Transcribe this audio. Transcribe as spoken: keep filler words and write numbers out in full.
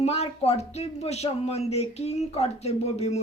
তোমার কর্তব্য সম্বন্ধে কিং কর্তব্য বিমূঢ়।